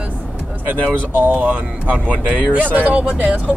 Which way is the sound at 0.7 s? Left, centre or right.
Right.